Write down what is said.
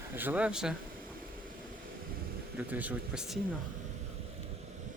Жиле вже. Люди живуть постійно.